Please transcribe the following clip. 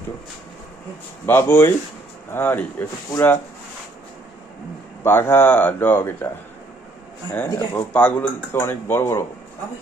বাবুই, আরে এটা পুরা বাঘা ডগ এটা। হ্যাঁ, পাগুলো তো অনেক বড় বড়।